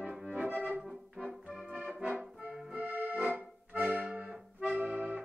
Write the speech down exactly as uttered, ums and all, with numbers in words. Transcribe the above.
(no speech)